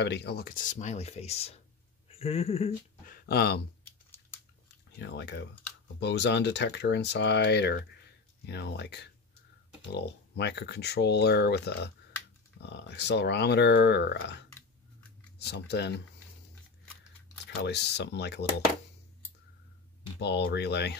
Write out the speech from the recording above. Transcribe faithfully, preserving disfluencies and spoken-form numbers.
Oh, look, it's a smiley face. um, you know, like a, a boson detector inside, or, you know, like a little microcontroller with a uh, accelerometer or a something. It's probably something like a little ball relay.